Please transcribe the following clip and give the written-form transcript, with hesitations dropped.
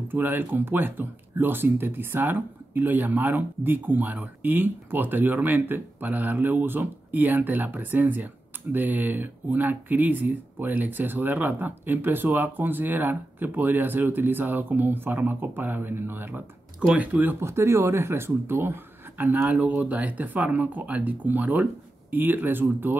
Estructura del compuesto, lo sintetizaron y lo llamaron dicumarol. Y posteriormente, para darle uso y ante la presencia de una crisis por el exceso de rata, empezó a considerar que podría ser utilizado como un fármaco para veneno de rata. Con estudios posteriores resultó análogo a este fármaco, al dicumarol, y resultó